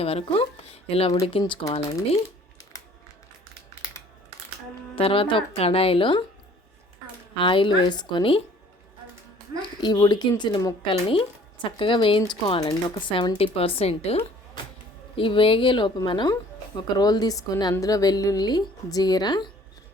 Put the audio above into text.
వరకు ఇలా ఉడికించుకోవాలండి. తర్వాత ఒక కడాయిలో ఆయిల్ వేసుకొని ఈ ఉడికించిన ముక్కల్ని చక్కగా వేయించుకోవాలండి, ఒక 70%. ఈ వేగేలోపు మనం ఒక రోల్ తీసుకొని అందులో వెల్లుల్లి, జీరా.